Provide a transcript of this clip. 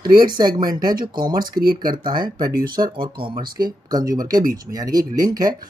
Trade segment है जो commerce create करता है प्रोड्यूसर और कॉमर्स के कंज्यूमर के बीच में, यानी कि एक लिंक है।